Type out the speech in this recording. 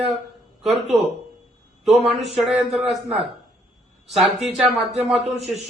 करतो तो माणूस षडयंत्र रचणार. सारथीच्या माध्यमातून शिष्य.